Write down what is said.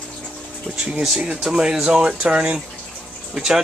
But you can see the tomatoes on it turning, which I